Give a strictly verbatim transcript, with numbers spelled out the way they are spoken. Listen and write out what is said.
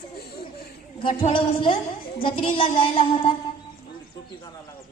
गठोळ उचलून जत्रेला जायला होता.